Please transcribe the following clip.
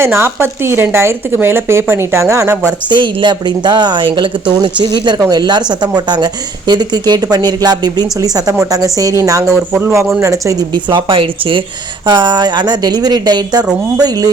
42,000க்கு மேலே பே பண்ணிட்டாங்க. ஆனால் ஒர்த்தே இல்லை அப்படின்னு தான் எங்களுக்கு தோணுச்சு. வீட்டில் இருக்கவங்க எல்லாரும் சத்தம் போட்டாங்க, எதுக்கு கேட்டு பண்ணியிருக்கலாம் அப்படி இப்படின்னு சொல்லி சத்தம் போட்டாங்க. சரி, நாங்கள் ஒரு பொருள் வாங்கணும்னு நினச்சோம், இது இப்படி ஃப்ளாப் ஆயிடுச்சு. ஆனால் டெலிவரி டேட் தான் ரொம்ப இழு.